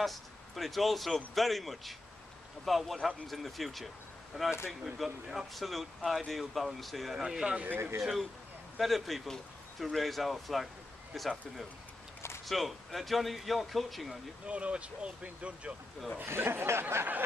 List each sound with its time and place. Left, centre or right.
0.0 s speech: centre
4.3 s speech: centre
4.9 s speech: centre
7.2 s speech: centre
7.6 s speech: right
8.0 s speech: centre
14.4 s speech: right
16.3 s speech: right